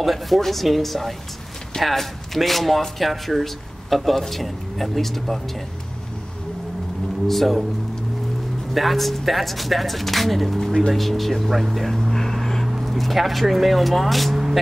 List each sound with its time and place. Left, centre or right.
0.0 s speech: centre
7.2 s speech: centre
8.7 s speech: centre
12.1 s vehicle: centre
12.8 s speech: centre